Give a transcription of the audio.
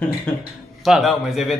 Fala. Não, mas é verdade.